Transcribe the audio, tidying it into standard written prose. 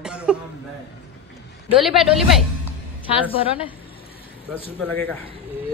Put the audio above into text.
ડોલીભાઈ, ડોલીભાઈ, છાશ ભરો ને. 10 रुपये लगेगा.